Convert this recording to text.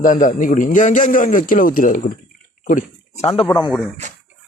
இந்தா இந்தா, நீ குடி. இங்கே இங்கே இங்கே இங்கே கீழே ஊற்றிடாது. குடி குடி, சண்டை போடாமல் குடிங்க.